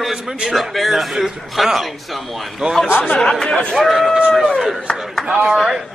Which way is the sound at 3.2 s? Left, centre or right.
Centre.